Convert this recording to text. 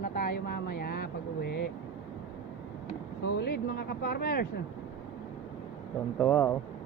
Na tayo mamaya pag uwi. Solid mga ka-farmers. Tuwan-tuwa oh.